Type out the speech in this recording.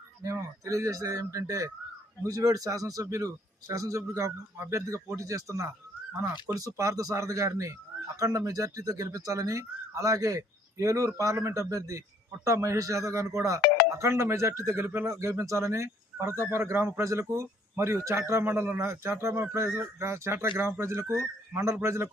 మేము తెలియజేసేది ఏమిటంటే, నూజివీడు శాసనసభ్యులుగా అభ్యర్థిగా పోటీ చేస్తున్న మన కొలుసు పార్థసారథి గారిని అఖండ మెజార్టీతో గెలిపించాలని, అలాగే ఏలూరు పార్లమెంట్ అభ్యర్థి పుట్టా మహేష్ యాదవ్ గారిని కూడా అఖండ మెజార్టీతో గెలిపించాలని పర్వతాపురం గ్రామ ప్రజలకు మరియు చాట్రా గ్రామ ప్రజలకు, మండల ప్రజలకు.